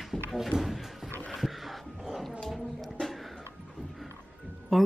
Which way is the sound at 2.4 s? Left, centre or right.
Centre.